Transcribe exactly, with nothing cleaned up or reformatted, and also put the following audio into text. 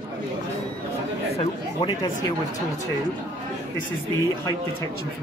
So what it does here with tool two, this is the height detection.